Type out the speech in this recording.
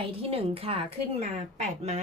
ที่ 1 ค่ะขึ้นมา 8 ไม้